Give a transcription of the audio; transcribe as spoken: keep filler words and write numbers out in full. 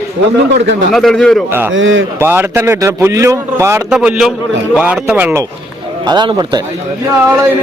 ഒന്നും കൊടുക്കണ്ട. എന്നാ തെളിഞ്ഞു വരും. ആ, പാടത്തന്നെ കിട്ടണം പുല്ലും, പാടത്തെ പുല്ലും പാടത്തെ വെള്ളവും, അതാണ് ഇവിടുത്തെ.